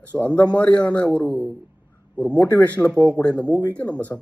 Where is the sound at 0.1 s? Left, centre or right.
Left.